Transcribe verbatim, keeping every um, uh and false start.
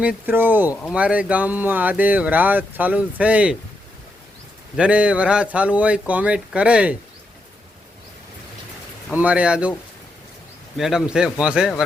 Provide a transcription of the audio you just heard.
મિત્રો, અમારે ગામમાં આજે વરસાદ ચાલુ છે. જેને વરસાદ ચાલુ હોય કોમેન્ટ કરે. અમારે આજુ મેડમ છે, ઊભા છે.